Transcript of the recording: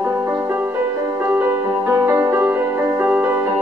(no speech)